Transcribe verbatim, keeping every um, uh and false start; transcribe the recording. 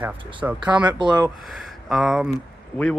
Have to. So comment below. Um, we will.